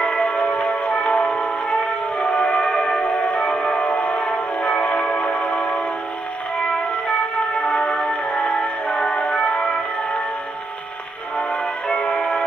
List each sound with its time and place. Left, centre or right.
0.0 s music: left
3.1 s music: left
7.6 s music: left
11.9 s music: centre